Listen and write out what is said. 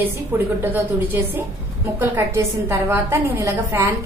పొడిగుడ్డతో తుడిచేసి ముక్కలు కట్ చేసిన తర్వాత నేను ఇలాగ ఫ్యాన్.